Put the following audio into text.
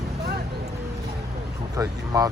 Tutaj i